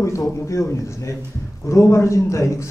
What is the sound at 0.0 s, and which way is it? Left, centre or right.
A man's voice, left.